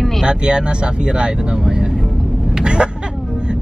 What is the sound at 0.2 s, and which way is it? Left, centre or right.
Speech, right.